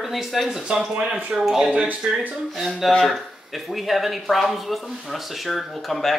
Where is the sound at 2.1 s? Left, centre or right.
Centre.